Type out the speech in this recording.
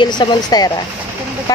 Sa Monstera.